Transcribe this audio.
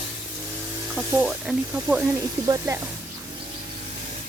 ข้าวโพด อันนี้ข้าวโพดอันนี้สิเบิดแล้ว